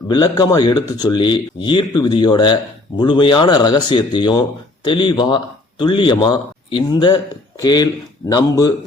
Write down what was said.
விளக்கமா எடுத்து சொல்லி ஈர்ப்பு விதியோட முழுமையான ரகசியத்தையும் தெளிவா துல்லியமா இந்த கேள் நம்பு.